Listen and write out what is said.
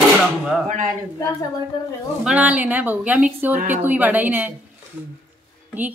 बनाऊंगा। बना लूंगा। क्या सबर कर रहे हो? बना लेना है बहू, क्या मिक्स और के तू ही बड़ा ही ने। घी।